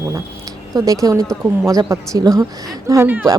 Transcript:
না। তো দেখে উনি তো খুব মজা পাচ্ছিল। আমি